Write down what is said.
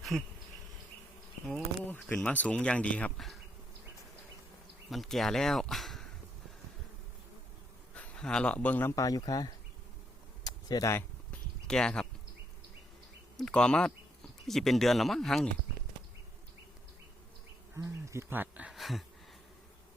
โอ้ ขึ้นมาสูงอย่างดีครับ มันแก่แล้ว หาเลาะเบิ่งนำป่ายูคา เสียดาย แก่ครับ มันก่อมาสิเป็นเดือนแล้วมั้งฮังนี่ ผิดพลาด